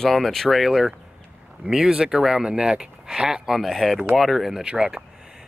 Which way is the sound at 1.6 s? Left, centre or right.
Centre.